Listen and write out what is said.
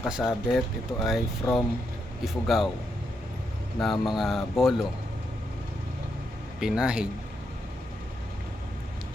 Kasabit, ito ay from Ifugao na mga bolo. Pinahig.